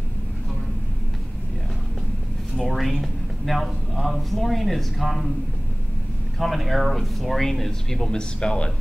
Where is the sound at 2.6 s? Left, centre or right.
Centre.